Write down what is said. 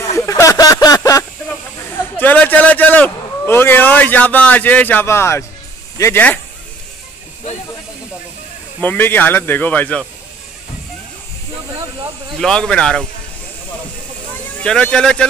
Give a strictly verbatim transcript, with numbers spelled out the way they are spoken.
चलो चलो चलो, हो गए। ओ शाबाश, ये शाबाश। ये जय, मम्मी की हालत देखो भाई साहब। ब्लॉग बना रहा हूँ। चलो चलो चलो।